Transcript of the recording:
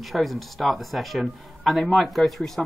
Chosen to start the session, and they might go through some.